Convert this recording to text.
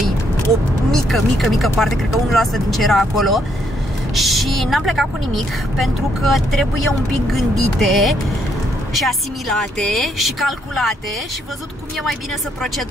O mică, mică, mică parte, cred că 1% din ce era acolo. Și n-am plecat cu nimic, pentru că trebuie un pic gândite și asimilate și calculate și văzut cum e mai bine să procedăm.